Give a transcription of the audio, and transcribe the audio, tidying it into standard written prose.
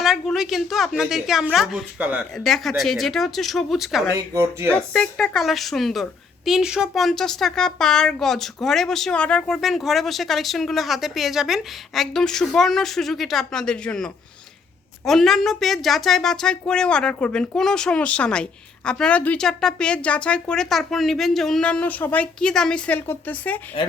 কালারগুলোই কিন্তু আপনাদেরকে আমরা সবুজ কালার দেখাচ্ছি, যেটা হচ্ছে সবুজ কালার। অনেক গর্জিয়াস। প্রত্যেকটা কালার সুন্দর। 350 টাকা পার গজ। ঘরে বসে অর্ডার করবেন, ঘরে বসে কালেকশনগুলো হাতে পেয়ে যাবেন। একদম সুবর্ণ সুযোগ এটা আপনাদের জন্য। অন্যান্য পেজ যাচাই বাছাই করে অর্ডার করবেন, কোনো সমস্যা নাই। আপনারা দুই চারটা পেজ যাচাই করে তারপর নেবেন যে অন্যান্য সবাই কি দামে সেল করতেছে।